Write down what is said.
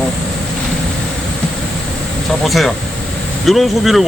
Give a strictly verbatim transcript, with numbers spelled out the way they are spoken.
자, 보세요. 이런 소비를.